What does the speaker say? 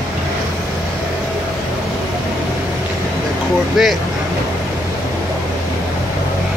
That Corvette.